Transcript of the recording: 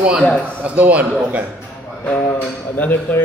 One. Yes. That's the one. Yes. Okay. Another player.